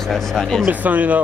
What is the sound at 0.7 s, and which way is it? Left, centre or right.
Speech, right.